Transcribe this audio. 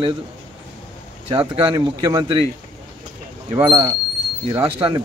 లేదు. చేతకాని ముఖ్యమంత్రి ఇవాళ ఈ రాష్ట్రాన్ని.